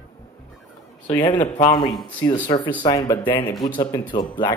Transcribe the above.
So you're having a problem where you see the Surface sign, but then it boots up into a black